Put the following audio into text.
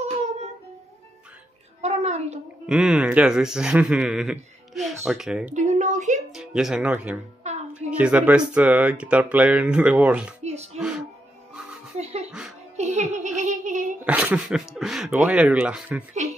Ronaldo. Yes, this. Yes. Okay. Do you know him? Yes, I know him. Ah, He's the best guitar player in the world. Yes, I know. Why are you laughing?